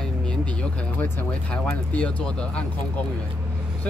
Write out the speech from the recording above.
年底有可能会成为台湾的第二座的暗空公园。所